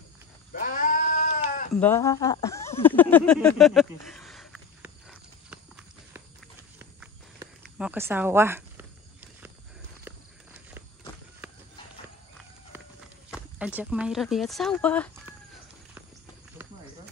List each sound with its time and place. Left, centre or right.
0.5 s sheep: left
1.7 s speech: centre
5.5 s clip-clop: centre
6.8 s a sound: centre
10.0 s walk: centre
13.6 s speech: centre